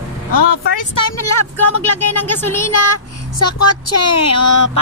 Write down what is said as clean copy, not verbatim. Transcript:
Oh, first time na love ko maglagay ng gasolina sa kotse. Oh,